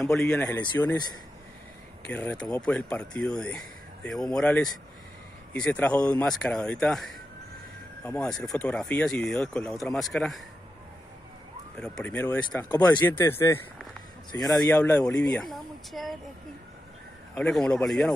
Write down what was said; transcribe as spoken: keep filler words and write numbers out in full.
En Bolivia en las elecciones, que retomó pues el partido de, de Evo Morales y se trajo dos máscaras. Ahorita vamos a hacer fotografías y videos con la otra máscara, pero primero esta. ¿Cómo se siente usted, señora Diabla de Bolivia? No, muy chévere aquí. Hable como los bolivianos.